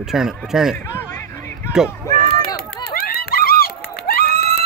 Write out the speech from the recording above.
Return it. Return it. Go.